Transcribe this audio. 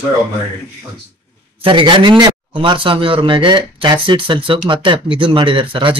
ಅವ್ರನ್ನ ಸರ್, ಈಗ ನಿನ್ನೆ ಕುಮಾರಸ್ವಾಮಿ ಅವ್ರ ಮೇಲೆ ಚಾರ್ಜ್ ಶೀಟ್ ಸಲ್ಲಿಸೋಕ್ ಮತ್ತೆ ಇದನ್ ಮಾಡಿದಾರೆ ಸರ್.